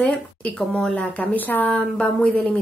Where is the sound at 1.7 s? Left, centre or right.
Left.